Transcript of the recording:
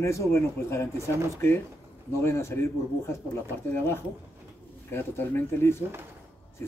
Eso, bueno, pues garantizamos que no vayan a salir burbujas por la parte de abajo, queda totalmente liso. Si